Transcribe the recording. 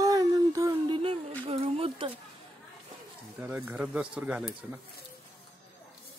मग थंडी नाही, मला गरम होत. त्याला घरात जास्त घालायचं ना.